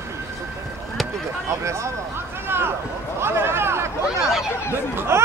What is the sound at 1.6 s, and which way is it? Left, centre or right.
Speech, right.